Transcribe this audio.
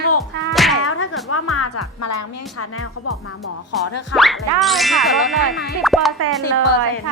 6 ใช่ แล้วถ้าเกิดว่ามาจากแมลงเมี่ยง Channel เขาบอกมาหมอขอเถอะค่ะอะไร ได้ค่ะ มีส่วน ลดเลย ให้ไหม 10%เลย 10%